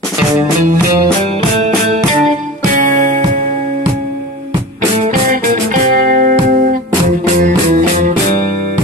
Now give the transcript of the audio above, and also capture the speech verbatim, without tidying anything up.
(no speech)